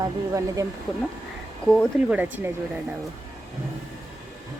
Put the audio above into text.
అవి ఇవన్నీ తెంపుకున్నాం. కోతులు కూడా వచ్చినాయి చూడండి అవి.